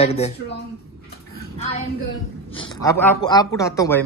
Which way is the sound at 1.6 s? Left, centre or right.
Centre.